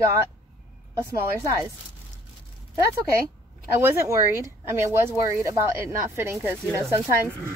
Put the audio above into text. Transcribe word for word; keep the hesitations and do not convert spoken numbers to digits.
Got a smaller size. But that's okay. I wasn't worried. I mean, I was worried about it not fitting because, you know, Yeah. sometimes.